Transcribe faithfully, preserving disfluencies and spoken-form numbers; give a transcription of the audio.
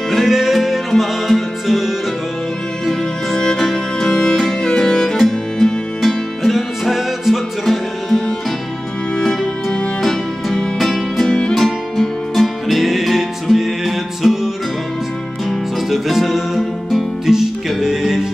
Wenn du nochmal zurückkommst, wenn das Herz verträgt, wenn du je zu mir zurückkommst, sollst du wissen, dich geb ich.